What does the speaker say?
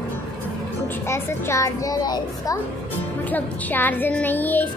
कुछ ऐसा चार्जर है इसका, मतलब चार्जर नहीं है।